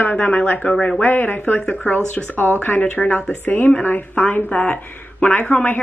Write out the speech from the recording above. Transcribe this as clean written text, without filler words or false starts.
Some of them I let go right away, and I feel like the curls just all kind of turned out the same. And I find that when I curl my hair,